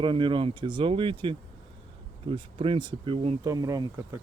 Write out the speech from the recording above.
Центральні рамки залиті. Тобто, в принципі, вон там рамка.